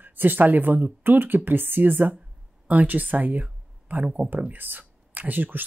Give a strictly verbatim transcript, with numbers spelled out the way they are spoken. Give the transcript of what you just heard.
Se está levando tudo o que precisa antes de sair para um compromisso. A gente costuma